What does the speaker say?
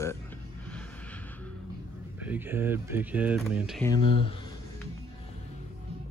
Pighead, Pighead, Montana.